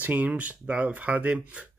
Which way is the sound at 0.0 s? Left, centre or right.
Right.